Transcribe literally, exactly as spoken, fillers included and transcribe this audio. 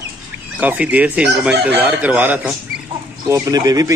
काफ़ी देर से इनको मैं इंतज़ार करवा रहा था, वो अपने बेबी।